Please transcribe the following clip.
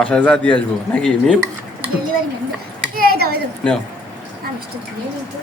বাসায় যা দিয়ে আসবো নাকি মিম? ডেলিভারি ম্যান, এই দাও, এই দাও। নাও। আমি একটু ধুয়ে নিই তো।